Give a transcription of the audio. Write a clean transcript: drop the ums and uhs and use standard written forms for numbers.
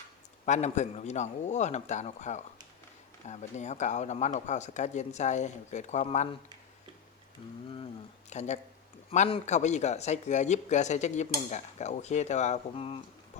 ปานน้ำผึ้งเนาะพี่น้องโอ้น้ำตาลมะพร้าว บัดนี้เราก็เอาน้ำมันมะพร้าวสกัดเย็นใส่ให้เกิดความมัน คันอยากมันเข้าไปอีกก็ใส่เกลือยิบเกลือใส่จักยิบหนึ่งก็โอเค แต่ว่าผม